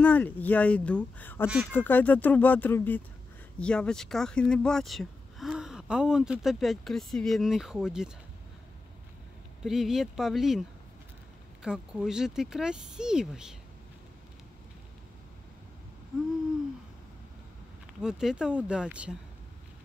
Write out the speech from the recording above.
Я иду, а тут какая-то труба трубит. Я в очках и не бачу. А он тут опять красивенный ходит. Привет, павлин. Какой же ты красивый. Вот это удача.